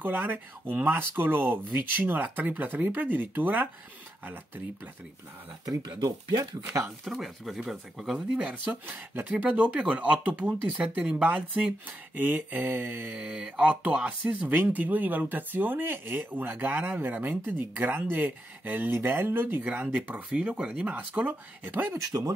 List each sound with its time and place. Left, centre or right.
0.0 s speech: right
5.7 s speech: right
7.1 s speech: centre
8.4 s speech: right
13.1 s speech: centre
13.6 s speech: right
21.9 s speech: right